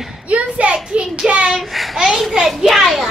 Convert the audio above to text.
You said King James, and he said Giant.